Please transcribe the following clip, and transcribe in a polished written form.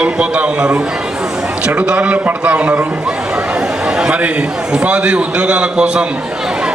కోల్పోతూ ఉన్నారు, చెడు దారిలో పడతా ఉన్నారు. మరి ఉపాధి ఉద్యోగాల కోసం.